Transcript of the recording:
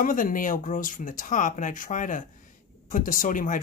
Some of the nail grows from the top, and I try to put the sodium